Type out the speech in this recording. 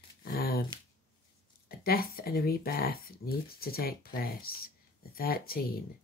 A death and a rebirth needs to take place. The 13.